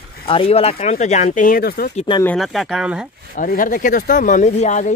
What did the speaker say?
और ये वाला काम तो जानते ही हैं दोस्तों कितना मेहनत का काम है। और इधर देखिए दोस्तों मम्मी भी आ गई।